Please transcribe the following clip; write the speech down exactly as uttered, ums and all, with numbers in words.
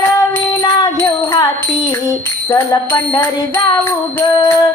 वीणा घेऊ हाती, चल पंढरी जाऊ ग.